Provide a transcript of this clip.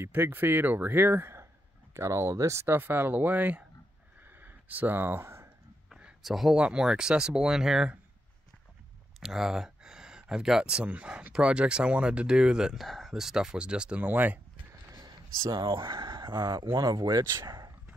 Pig feed over here. Got all of this stuff out of the way. So it's a whole lot more accessible in here. I've got some projects I wanted to do that this stuff was just in the way. So one of which